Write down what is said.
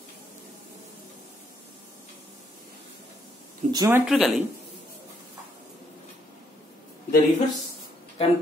Geometrically, the rivers can